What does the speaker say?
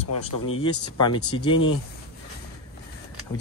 Смотрим, что в ней есть. Память сидений.